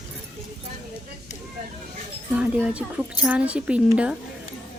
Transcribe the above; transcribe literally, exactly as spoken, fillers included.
महादेवाची खूप छान अशी पिंड.